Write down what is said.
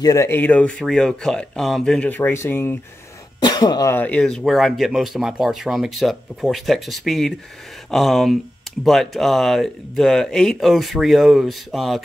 Get a 8030 cut. Vengeance Racing is where I get most of my parts from, except, of course, Texas Speed. But the 8030s